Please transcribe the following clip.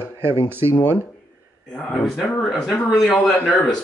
Having seen one. Yeah, I was never really all that nervous.